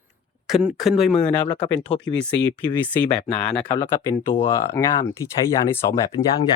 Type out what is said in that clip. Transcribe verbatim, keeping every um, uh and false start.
ขึ้นขึ้นด้วยมือนะครับ แล้วก็เป็นท่อ พี วี ซี พี วี ซี แบบหนานะครับ แล้วก็เป็นตัวง่ามที่ใช้ยางในสองแบบเป็นยางใหญ่